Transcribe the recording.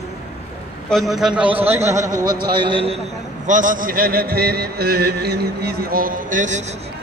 Und kann aus eigener Hand beurteilen, was die Realität in diesem Ort ist.